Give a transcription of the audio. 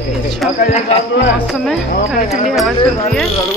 अच्छा मौसम है, ठंडी ठंडी हवा चल रही है।